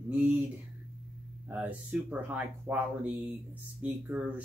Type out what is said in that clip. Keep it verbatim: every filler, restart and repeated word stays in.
Need uh, super high quality speakers.